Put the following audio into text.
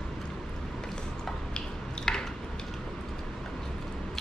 (no speech)